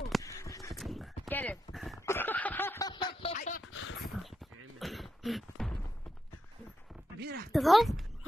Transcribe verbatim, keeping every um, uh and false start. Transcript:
Get him. Hvad?